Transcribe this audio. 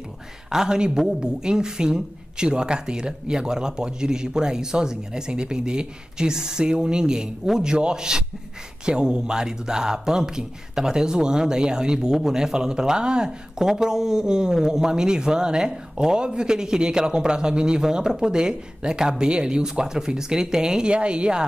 A Honey Boo Boo, enfim, tirou a carteira e agora ela pode dirigir por aí sozinha, né? Sem depender de seu ninguém. O Josh, que é o marido da Pumpkin, tava até zoando aí a Honey Boo Boo, né? Falando pra ela, ah, compra uma minivan, né? Óbvio que ele queria que ela comprasse uma minivan para poder, né, caber ali os quatro filhos que ele tem. E aí a